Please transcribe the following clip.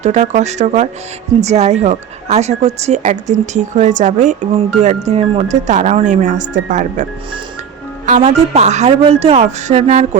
কতটা কষ্টকর। যাই হোক, আশা করছি একদিন ঠিক হয়ে যাবে এবং দু একদিনের মধ্যে তারাও নেমে আসতে পারবে। আমাদের পাহাড় বলতে অপশান আর।